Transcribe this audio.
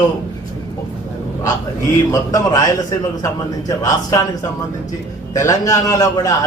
ఈ మొత్తం రాయలసీమకు సంబంధించి, రాష్ట్రానికి సంబంధించి, తెలంగాణలో కూడా.